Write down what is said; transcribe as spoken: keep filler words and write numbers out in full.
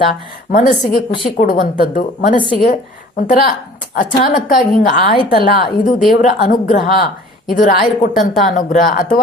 ಮನಸ್ಸಿಗೆ ಖುಷಿ ಕೊಡುವಂಥದ್ದು, ಮನಸ್ಸಿಗೆ ಒಂಥರ ಅಚಾನಕ್ಕಾಗಿ ಹಿಂಗೆ ಆಯ್ತಲ್ಲ, ಇದು ದೇವರ ಅನುಗ್ರಹ, ಇದು ರಾಯರು ಕೊಟ್ಟಂಥ ಅನುಗ್ರಹ ಅಥವಾ.